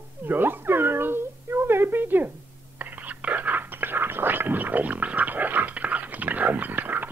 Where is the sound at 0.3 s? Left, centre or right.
Right.